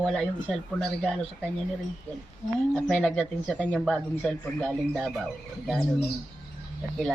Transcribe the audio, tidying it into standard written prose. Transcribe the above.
Wala yung cellphone na regalo sa kanya ni Rachel. At may nagdating sa kanyang bagong cellphone galing Davao. Regalo nung kakilala.